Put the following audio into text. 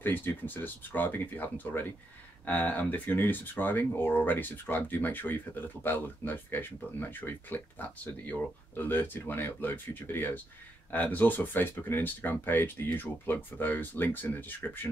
Please do consider subscribing if you haven't already. And if you're newly subscribing or already subscribed, do make sure you've hit the little bell with the notification button. Make sure you've clicked that so that you're alerted when I upload future videos. There's also a Facebook and an Instagram page, the usual plug for those, links in the description.